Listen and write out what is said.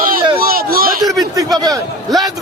লেজুর ভিত্তিক ভাবে। লেজ।